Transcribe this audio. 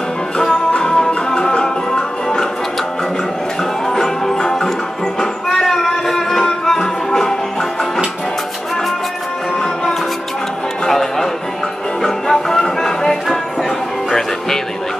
Holly, Holly. Or is it Haley, like